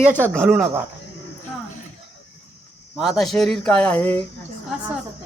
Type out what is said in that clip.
याच्यात घालू नका आता. मग आता शरीर काय आहे? असत.